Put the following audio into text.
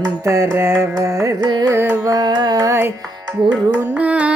தர வருவாய் குருநா.